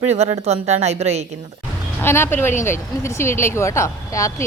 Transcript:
ഇവരുടെ അടുത്ത് വന്നിട്ടാണ് ഐബ്രോ ചെയ്യിക്കുന്നത്. അങ്ങനെ ആ പരിപാടിയും കഴിഞ്ഞു. ഇനി തിരിച്ച് വീട്ടിലേക്ക് പോകാം കേട്ടോ. രാത്രി.